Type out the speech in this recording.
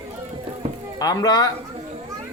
আমরা।